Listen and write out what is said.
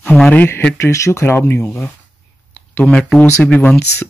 हमारे hit ratio ख़राब नहीं होगा। तो मैं 2 से भी 1।